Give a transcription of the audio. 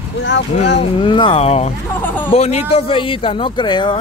Cuidado, cuidado. No. Bonito, feíta, no creo.